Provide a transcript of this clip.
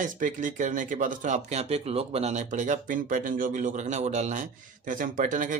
इस पर क्लिक करने के बाद दोस्तों आपके यहाँ पे एक लॉक बनाना ही पड़ेगा, पिन पैटर्न जो भी लॉक रखना है वो डालना है। तो ऐसे हम पैटर्न रखेंगे।